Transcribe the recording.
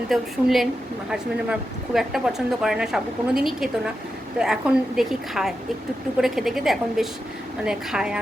তো শুনলেন, হাজব্যান্ড আমার খুব একটা পছন্দ করে না সাবু, কোনো দিনই খেত না। তো এখন দেখি খায়, একটু একটু করে খেতে খেতে এখন বেশ মানে খায়।